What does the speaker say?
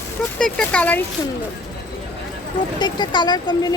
প্রত্যেকটা কালারই সুন্দর, প্রত্যেকটা কালার কম্বিনেশন।